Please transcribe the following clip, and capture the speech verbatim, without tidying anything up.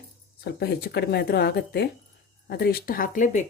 ಸ್ವಲ್ಪ ಹೆಚ್ಚು ಕಡಿಮೆ ಆದರೂ ಆಗುತ್ತೆ, ಆದರೆ ಇಷ್ಟು ಹಾಕಲೇಬೇಕು.